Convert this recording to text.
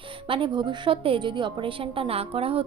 মানে ভবিষ্যতে যদি অপারেশনটা না করা হতো।